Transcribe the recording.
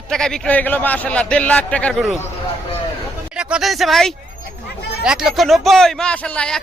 টাকায় বিক্রি হয়ে গেল মাশাআল্লাহ, 1.5 লাখ টাকার গরু। এটা কত দিচ্ছে ভাই? 1,90,000 মাশাআল্লাহ।